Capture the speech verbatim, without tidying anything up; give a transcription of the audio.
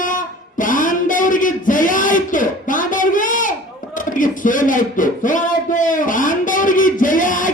ಪಾಂಡವರಿಗೆ ಜಯ ಆಯ್ತು. ಪಾಂಡವ್ರಿಗೆ ಕೌರವರಿಗೆ ಸೋಲಾಯ್ತು. ಸೋಲಾಯ್ತು. ಪಾಂಡವರಿಗೆ ಜಯ.